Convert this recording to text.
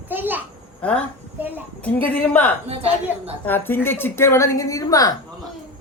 ஆ, திங்க தெரியுமா? ஆ, திங்க சிக்கன் வேணா திங்க தெரியுமா?